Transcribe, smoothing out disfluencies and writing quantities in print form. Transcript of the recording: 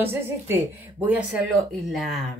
Entonces, voy a hacerlo en la.